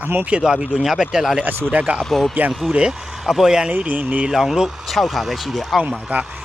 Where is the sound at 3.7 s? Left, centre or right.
Right.